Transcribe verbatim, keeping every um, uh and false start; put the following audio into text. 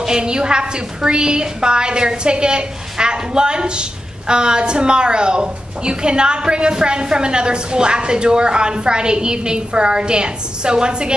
And you have to pre-buy their ticket at lunch uh, tomorrow. You cannot bring a friend from another school at the door on Friday evening for our dance. So once again,